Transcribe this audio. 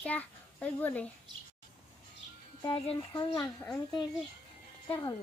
আচ্ছা, অইবো নে। তাই যেন করলাম, আমি তো কিতা করলাম?